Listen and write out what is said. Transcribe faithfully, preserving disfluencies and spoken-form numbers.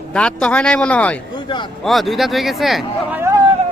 দাঁত তো হয় নাই মনে হয়। ও, দুই দাঁত হয়ে গেছে।